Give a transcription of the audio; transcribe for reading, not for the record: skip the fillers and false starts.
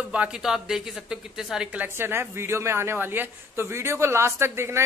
बाकी तो आप देख ही सकते हो कितने सारी कलेक्शन है, वीडियो में आने वाली है, तो वीडियो को लास्ट तक देखना है।